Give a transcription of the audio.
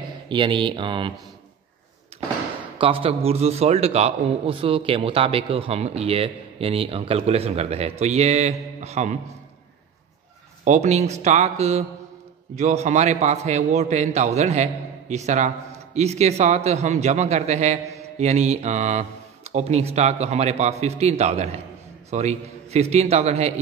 यानी cost of goods sold का, उसके मुताबिक हम ये यानी कैलकुलेशन करते हैं। तो ये हम ओपनिंग स्टॉक जो हमारे पास है वो 10,000 है। इस तरह इसके साथ हम जमा करते हैं, यानी ओपनिंग स्टॉक हमारे पास 15,000 है, सॉरी 15,000 है।